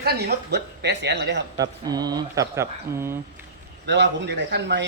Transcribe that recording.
คันนี้มันเบิด800,000เลยเด้ครับ ครับครับครับ แต่ว่าผมอยากได้คันใหม่